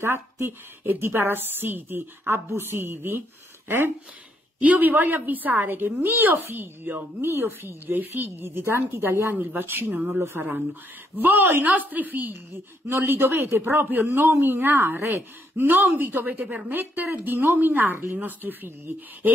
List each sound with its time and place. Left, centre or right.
0.0 s a woman's voice: right
0.8 s speech: right
4.6 s a woman's voice: right
8.6 s speech: right
9.3 s a woman's voice: right
12.8 s speech: right
13.6 s a woman's voice: right